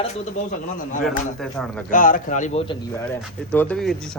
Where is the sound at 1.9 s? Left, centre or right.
Left.